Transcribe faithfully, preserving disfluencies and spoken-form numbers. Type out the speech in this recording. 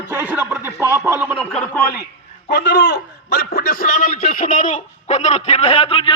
చేసిన ప్రతి పాపాలు మనం కనుక్కోవాలి. కొందరు మరి పుణ్యస్నానాలు చేస్తున్నారు, కొందరు తీర్థయాత్రలు.